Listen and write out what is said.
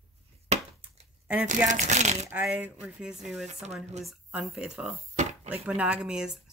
And if you ask me, I refuse to be with someone who's unfaithful. Like, monogamy is